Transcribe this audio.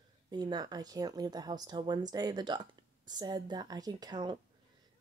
Meaning that I can't leave the house till Wednesday. The doctor said that I can count.